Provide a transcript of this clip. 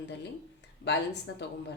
ಬ್ಯಾಲೆನ್ಸ್ನ ತೊಗೊಂಬರೋಕ್ಕೆ.